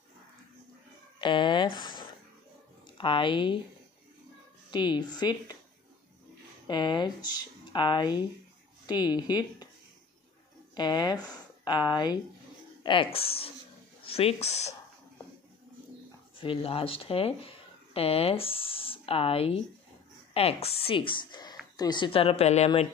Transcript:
FIT fit, HIT hit, FIX fix, फिर last है SIX six। तो इसी तरह पहले हमें।